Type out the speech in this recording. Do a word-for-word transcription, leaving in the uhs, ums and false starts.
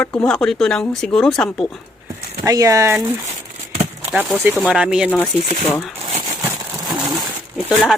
Kumuha ko dito ng siguro sampu. Ayan. Tapos ito, marami yan mga sisi ko. Ito lahat.